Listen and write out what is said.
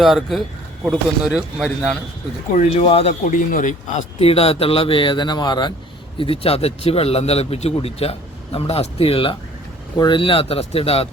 ർക്ക് കൊടുക്കുന്നൊരു മരുന്നാണ് ഇത്. കുഴലുവാതക്കൊടി എന്ന് പറയും. അസ്ഥിയുടെ അകത്തുള്ള വേദന മാറാൻ ഇത് ചതച്ച് വെള്ളം തിളപ്പിച്ച് കുടിച്ചാൽ നമ്മുടെ അസ്ഥിയുള്ള കുഴലിനകത്ത് അസ്ഥിയുടെ അകത്ത്.